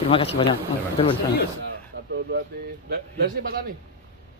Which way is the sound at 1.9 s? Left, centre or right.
Right.